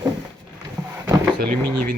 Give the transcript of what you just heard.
Ось алюміній він.